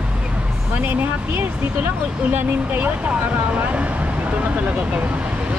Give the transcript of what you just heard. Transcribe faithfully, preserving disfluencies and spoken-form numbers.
One and a half years. Dito lang, ul- ulanin kayo, tsaka arawan. Dito na talaga kayo nakatira.